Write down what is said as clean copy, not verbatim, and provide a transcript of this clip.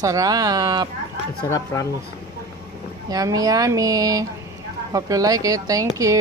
Sarap. Ang sarap, promise. Yummy, yummy. Hope you like it. Thank you.